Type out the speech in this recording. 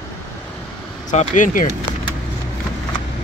Let's hop in here.